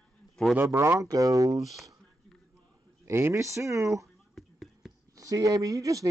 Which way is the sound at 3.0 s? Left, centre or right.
Right.